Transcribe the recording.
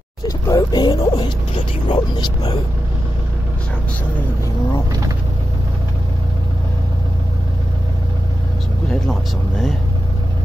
This boat here, not it's bloody rotten, this boat. It's absolutely rotten. Got some good headlights on there.